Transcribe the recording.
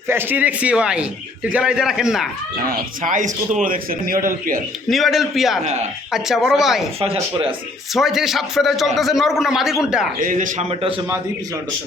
প্যাস্টি দেখছি ভাই, একটু গ্যালারিতে রাখেন না। হ্যাঁ, সাইজ কত বড় দেখছেন, নিউডাল pair. New adult pair. হ্যাঁ। আচ্ছা বড় ভাই, 6-7 পরে আছে। 6 থেকে 7 ফেদার চলতেছে। নর কোনটা, মাদি কোনটা? এই যে সামনেটা হচ্ছে মাদি, পিছনেটা হচ্ছে।